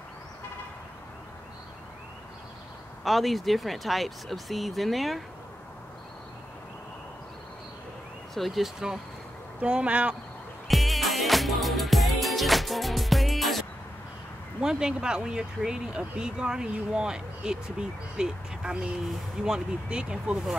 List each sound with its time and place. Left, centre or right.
3.0 s speech: centre
8.4 s speech: centre
9.6 s speech: right
10.7 s music: centre
14.6 s speech: centre